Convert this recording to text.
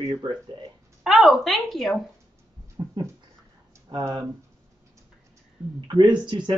For your birthday. Oh, thank you. Grizz 2